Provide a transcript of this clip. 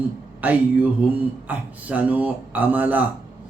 আইয়ুহুম আহসানু আমালা।